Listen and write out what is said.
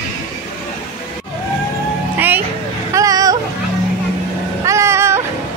Hey, hello. Hello.